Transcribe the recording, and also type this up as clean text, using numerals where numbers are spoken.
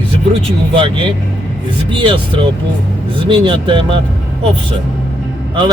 Zwróci uwagę, zbija z tropu, zmienia temat, owszem, ale.